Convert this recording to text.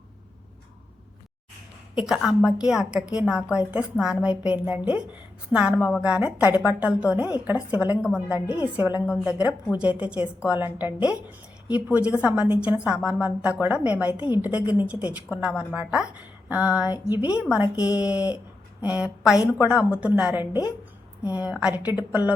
ఇక అమ్మకి, అక్కకి, నాకు అయితే స్నానం అయిపోయిందండి. స్నానం అవ్వగానే తడి బట్టలతోనే ఇక్కడ శివలింగం ఉందండి. ఈ శివలింగం దగ్గర పూజ అయితే చేసుకోవాలంటండి. ఈ పూజకు సంబంధించిన సామాను అంతా కూడా మేమైతే ఇంటి దగ్గర నుంచి తెచ్చుకున్నాం అనమాట. ఇవి మనకి పైన కూడా అమ్ముతున్నారండి, అరటి డిప్పల్లో.